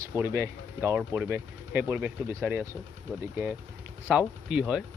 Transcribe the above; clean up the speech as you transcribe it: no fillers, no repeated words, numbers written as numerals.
পৰিৱেশ, গাঁৱৰ পৰিৱেশ, সেই পৰিৱেশটো বিচাৰি আছোঁ। গতিকে চাওঁ কি হয়।